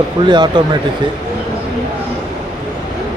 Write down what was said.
Fully automatic.